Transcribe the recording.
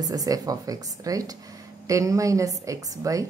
This is f of x, right? 10 minus x by